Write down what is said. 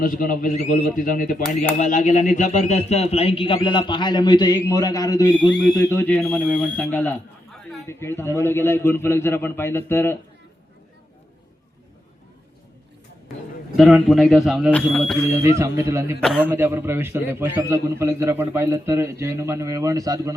गुण ऑफिस गोलवरती जाऊन इथे पॉईंट घ्यावा लागेल आणि जबरदस्त फ्लाइंग किक आपल्याला पाहायला मिळतो. एक मोहरा गारद होईल, गुण मिळतोय तो जय हनुमान वेळवंड संघाला. इथे खेळ थांबवला गेलाय. गुणफलक जर आपण पाहिलं तर दरम्यान पुन्हा एकदा सामन्याला सुरुवात केली जाते. सामन्यातील अंतिम पर्वामध्ये आपण प्रवेश करतोय. फर्स्ट हाफचा गुणफलक जर आपण पाहिलं तर जय हनुमान वेळवण 7 गुण.